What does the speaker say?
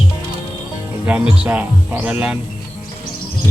Gamit sa paaralan.